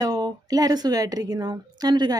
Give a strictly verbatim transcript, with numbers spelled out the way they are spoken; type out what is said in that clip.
Hello, എല്ലാവരും സുഖമായിട്ടിരിക്കുന്നോ? ഞാനൊരു കാര്യം.